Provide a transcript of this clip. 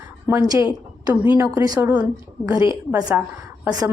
म्हणजे तुम्ही नोकरी सोडून घरी बसा असं.